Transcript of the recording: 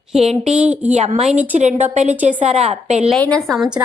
ఏంటి ఈ అమ్మాయినిచ్చి రెండో పెళ్లి చేశారా? పెళ్ళైన సంవత్సరం.